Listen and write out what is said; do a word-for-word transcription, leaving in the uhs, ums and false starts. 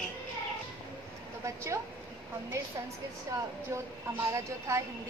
तो बच्चों, हमने संस्कृत जो हमारा जो था हिंदी।